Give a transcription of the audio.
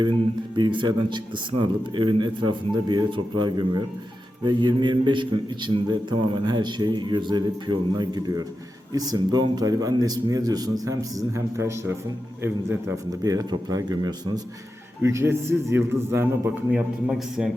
Evin bilgisayardan çıktısını alıp evin etrafında bir yere toprağa gömüyor. Ve 20-25 gün içinde tamamen her şey düzelip yoluna giriyor. İsim, doğum tarihi ve anne ismini yazıyorsunuz. Hem sizin hem karşı tarafın evinizin etrafında bir yere toprağa gömüyorsunuz. Ücretsiz yıldızname bakımı yaptırmak isteyen